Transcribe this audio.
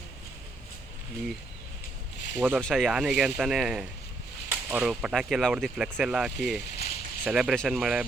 ಈ ಹೋದ ವರ್ಷ ಈ ಆನೆಗೆ ಅಂತಲೇ ಅವರು ಪಟಾಕಿ ಎಲ್ಲ ಹೊಡೆದು, ಫ್ಲೆಕ್ಸ್ ಎಲ್ಲ ಹಾಕಿ ಸೆಲೆಬ್ರೇಷನ್.